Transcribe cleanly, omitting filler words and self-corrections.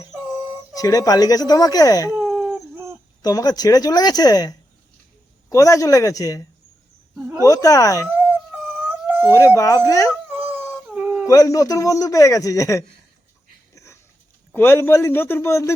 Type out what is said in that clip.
ছেড়ে পালিয়ে গেছে তোমাকে? তোমাকে ছেড়ে চলে গেছে? কোথায় চলে গেছে? কোথায়? ওরে বাপ রে, কোয়েল নতুন বন্ধু পেয়ে গেছে যে। কোয়েল মল্লিক নতুন বন্ধু।